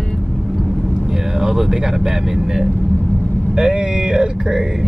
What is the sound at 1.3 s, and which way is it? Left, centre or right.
Speech, centre.